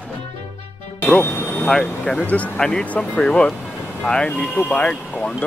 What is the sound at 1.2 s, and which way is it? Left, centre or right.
Speech, left.